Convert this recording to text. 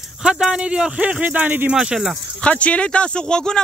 ښه دانې دي او ښې ښې دانې دي ماشاءالله. ښه چیلې تاسو غوږونه.